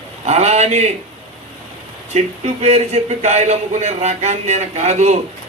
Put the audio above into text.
అలా అని చెట్టు పేరు చెప్పి కాయలు అమ్ముకునే రకాన్ని నేను కాదు.